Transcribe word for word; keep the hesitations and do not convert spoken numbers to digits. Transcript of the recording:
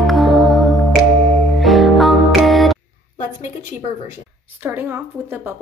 Let's make a cheaper version. Starting off with the bubble.